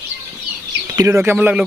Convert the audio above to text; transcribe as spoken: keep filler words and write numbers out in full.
ভিডিওটা কেমন লাগলো?